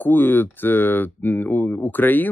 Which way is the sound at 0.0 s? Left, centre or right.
Left.